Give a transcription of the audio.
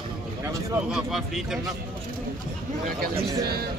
Kan het nog wel 5 liter af.